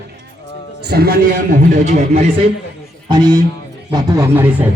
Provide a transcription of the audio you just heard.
सन्माननीय मोहनरावजी वाघमारे साहेब आणि बापू वाघमारे साहेब.